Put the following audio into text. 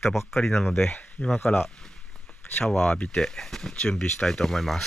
たばっかりなので、今からシャワー浴びて準備したいと思います。